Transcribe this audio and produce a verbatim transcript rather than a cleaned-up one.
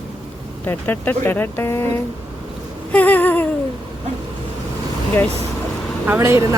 Guys, അവിടെ ഇരുന്ന്.